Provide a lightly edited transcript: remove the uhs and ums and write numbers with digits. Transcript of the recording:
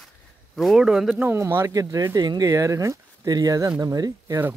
Road வந்துட்டுனா உங்கள் market rate எங்கே ஏறுகன்னு தெரியாது, அந்த மாதிரி ஏறக்கும்.